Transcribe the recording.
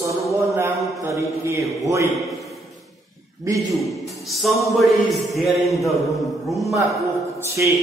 સર્વનામ તરીકે હોય. બીજું, somebody is there in the room, રૂમમાં કોક છે.